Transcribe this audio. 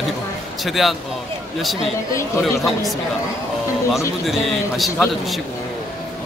아니고 최대한 열심히 노력을 하고 있습니다. 많은 분들이 관심 가져주시고.